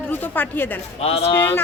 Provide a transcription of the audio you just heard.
দ্রুত পাঠিয়ে দেন। স্ক্রিনে।